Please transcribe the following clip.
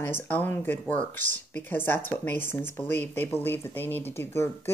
His own good works, because that's what Masons believe. They believe that they need to do good